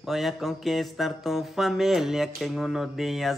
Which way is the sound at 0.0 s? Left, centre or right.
Centre.